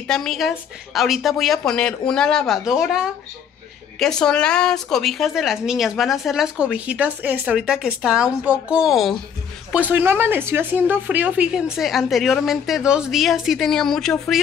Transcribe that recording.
Amigas, ahorita voy a poner una lavadora, que son las cobijas de las niñas. Van a ser las cobijitas, ahorita que está un poco, pues hoy no amaneció haciendo frío, fíjense. Anteriormente 2 días sí tenía mucho frío.